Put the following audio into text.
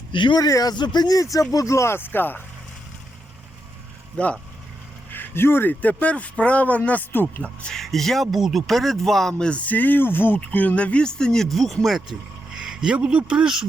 Юрій, а зупиніться, будь ласка. Да. Юрій, тепер вправа наступна. Я буду перед вами з цією вудкою на відстані 2 метрів. Я буду.